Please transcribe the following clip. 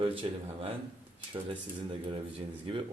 Ölçelim hemen. Şöyle sizin de görebileceğiniz gibi.